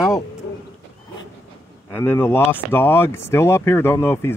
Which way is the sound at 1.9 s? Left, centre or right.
Centre.